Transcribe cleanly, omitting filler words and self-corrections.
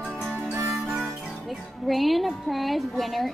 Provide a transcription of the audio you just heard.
The grand prize winner